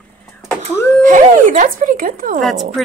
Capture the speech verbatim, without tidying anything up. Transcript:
Woo! Hey, that's pretty good though. That's pretty.